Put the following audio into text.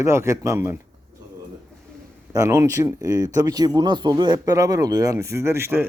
De hak etmem ben. Yani onun için tabii ki bu nasıl oluyor? Hep beraber oluyor. Yani sizler işte.